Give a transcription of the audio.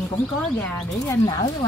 Cũng có gà để nở.